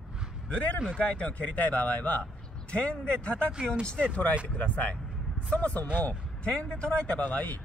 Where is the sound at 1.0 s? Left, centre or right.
Left.